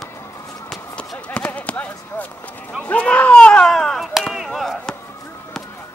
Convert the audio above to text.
Come on!